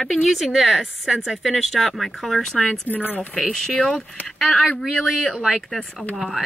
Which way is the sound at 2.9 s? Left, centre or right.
Left.